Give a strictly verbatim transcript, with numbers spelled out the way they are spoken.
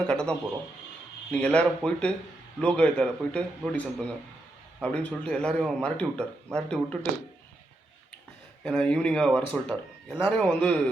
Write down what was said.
கட்ட தான் போகிறோம், நீங்கள் எல்லோரும் போயிட்டு லோகாயுக்தாவில் போயிட்டு நோட்டீஸ் அனுப்புங்க அப்படின்னு சொல்லிட்டு எல்லாரையும் மிரட்டி விட்டார். மிரட்டி விட்டுட்டு என்னை ஈவினிங்காக வர சொல்லிட்டார். எல்லாரையும் வந்து.